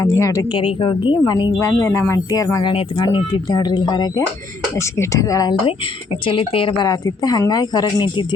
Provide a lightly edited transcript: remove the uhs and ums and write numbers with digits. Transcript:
ನೋಡ್ರಿ ಕೆರೆಗೆ ಹೋಗಿ ಮನೆಗೆ ಬಂದು ನಮ್ಮ ಅಂಟಿಯವ್ರ ಮಗಳನ್ನ ಎತ್ಕೊಂಡು ನಿಂತಿದ್ದು ನೋಡ್ರಿ ಇಲ್ಲಿ ಹೊರಗೆ. ಎಷ್ಟು ಕೆಟ್ಟದಳಲ್ರಿ. ಆ್ಯಕ್ಚುಲಿ ತೇರು ಬರಾತಿತ್ತು, ಹಂಗಾಗಿ ಹೊರಗೆ ನಿಂತಿದ್ವಿ.